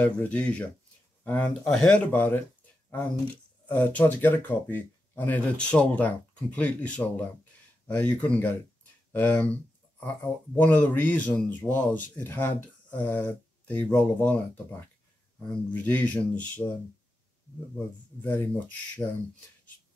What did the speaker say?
Rhodesia. And I heard about it and tried to get a copy, and it had sold out, completely sold out. You couldn't get it. One of the reasons was it had the Roll of Honour at the back, and Rhodesians were very much